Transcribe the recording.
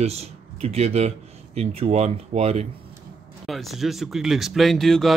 Together into one wiring. Alright, so just to quickly explain to you guys.